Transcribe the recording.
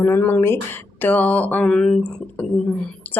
म्हणून मग मी.